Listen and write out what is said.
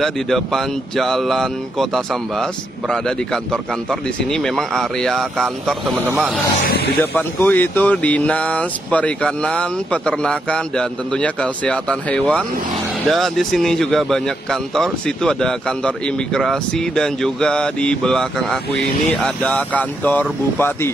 Di depan jalan Kota Sambas, berada di kantor-kantor. Di sini memang area kantor teman-teman. Di depanku itu Dinas Perikanan, Peternakan, dan tentunya Kesehatan Hewan. Dan di sini juga banyak kantor. Situ ada kantor imigrasi dan juga di belakang aku ini ada kantor bupati.